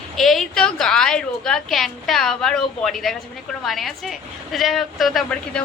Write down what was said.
এই তো গায়ে রোগা ক্যাংটা, আবার ও বডি দেখাচ্ছে, মানে কোনো মানে আছে? তো যাই হোক, তো তারপর কিন্তু।